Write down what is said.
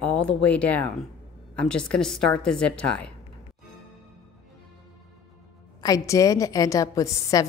All the way down. I'm just going to start the zip tie. I did end up with 7.